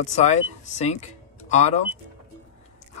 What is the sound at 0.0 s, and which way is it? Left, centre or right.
Speech, left.